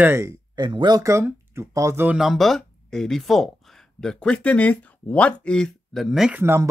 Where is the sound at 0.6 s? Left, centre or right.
Right.